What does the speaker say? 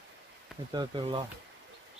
Ita tu la.